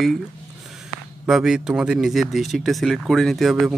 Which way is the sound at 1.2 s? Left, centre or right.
Centre.